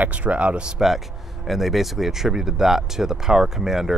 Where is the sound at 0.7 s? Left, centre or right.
Centre.